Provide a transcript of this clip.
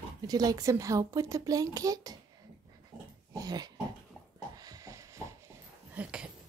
Would you like some help with the blanket? Here. Look.